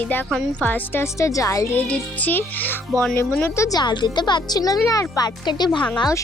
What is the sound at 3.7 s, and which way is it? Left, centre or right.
Speech, left.